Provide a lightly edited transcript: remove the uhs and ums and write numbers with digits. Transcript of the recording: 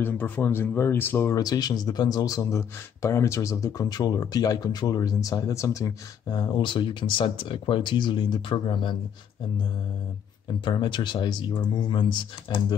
Performs in very slow rotations depends also on the parameters of the controller, PI controllers inside. That's something also you can set quite easily in the program and parameterize your movements and